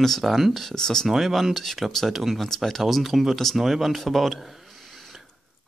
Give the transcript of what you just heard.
Band ist das neue Band. Ich glaube, seit irgendwann 2000 rum wird das neue Band verbaut.